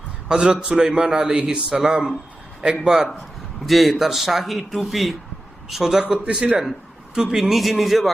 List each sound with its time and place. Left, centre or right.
0.3 s a man's voice: centre
6.0 s speech: centre
6.6 s a man's voice: centre
7.5 s speech: centre